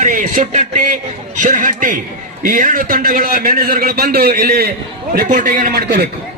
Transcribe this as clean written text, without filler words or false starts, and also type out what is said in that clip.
ಸುಟ್ಟಟ್ಟಿ, ಶಿರಹಟ್ಟಿ ಈ ಎರಡು ತಂಡಗಳ ಮ್ಯಾನೇಜರ್ಗಳು ಬಂದು ಇಲ್ಲಿ ರಿಪೋರ್ಟಿಂಗ್ ಅನ್ನು ಮಾಡ್ಕೋಬೇಕು.